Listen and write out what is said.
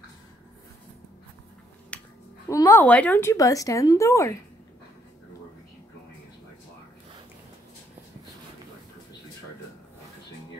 Well, Mo, why don't you bust down the door? Everywhere we keep going is like locked. I think somebody like purposely tried to lock us in here.